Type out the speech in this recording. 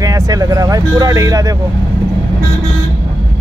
गए ऐसे लग रहा है भाई, पूरा ढीला देखो।